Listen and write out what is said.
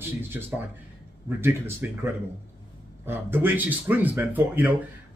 She's just like ridiculously incredible. The way she screams, man, for, you know,